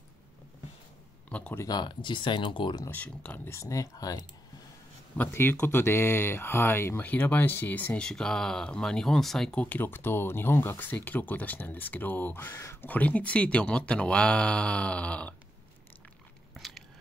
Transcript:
まあ、これが実際のゴールの瞬間ですね。はい。まあ、ということで、はい。まあ、平林選手が、まあ、日本最高記録と日本学生記録を出したんですけど、これについて思ったのは、